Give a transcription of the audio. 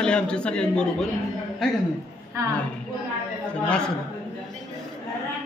आले आमच्या सगळ्यांबरोबर, आहे का नाही? चला, असं.